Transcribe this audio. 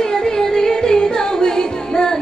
你伫佗位？咱。